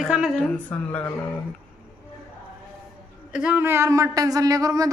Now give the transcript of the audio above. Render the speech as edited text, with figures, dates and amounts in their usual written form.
दिखाना जानू। टेंशन लगल है। जानो यार, मत टेंशन लिया करो, मैं।